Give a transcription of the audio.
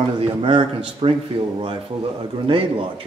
Of the American Springfield rifle, a grenade launcher.